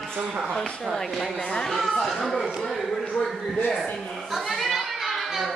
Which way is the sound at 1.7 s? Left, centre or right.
Centre.